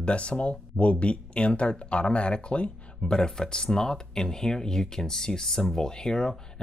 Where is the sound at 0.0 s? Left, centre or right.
Left.